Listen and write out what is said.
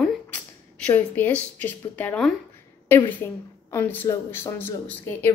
Show FPS, just put that on. Everything on its lowest, okay?